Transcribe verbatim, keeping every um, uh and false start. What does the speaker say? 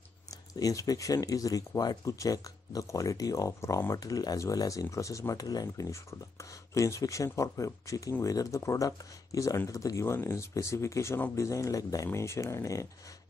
The inspection is required to check the quality of raw material as well as in-process material and finished product. So inspection for checking whether the product is under the given specification of design like dimension and